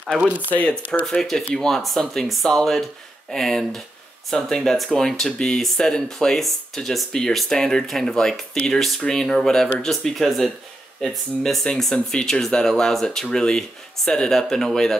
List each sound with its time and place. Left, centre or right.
0.2 s speech: right
0.5 s speech: left
1.5 s speech: centre
11.6 s speech: centre